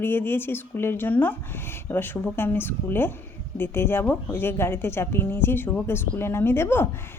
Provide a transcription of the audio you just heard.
দিয়েছি স্কুলের জন্য। এবার শুভকে আমি স্কুলে দিতে যাব। ওই যে গাড়িতে চাপিয়ে নিয়েছি, শুভকে স্কুলে নামিয়ে দেবো।